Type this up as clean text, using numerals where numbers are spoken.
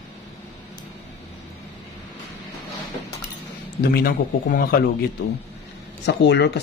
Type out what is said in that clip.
Dumi ng kuko ko mga kalugit oh. Sa color kasi.